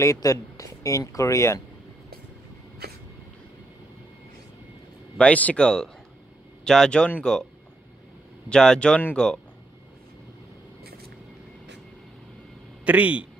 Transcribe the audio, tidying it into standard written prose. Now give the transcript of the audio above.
Translated in Korean. Bicycle, 자전거, 자전거. Tree.